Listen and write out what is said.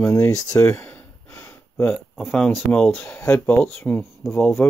And these two, but I found some old head bolts from the Volvo.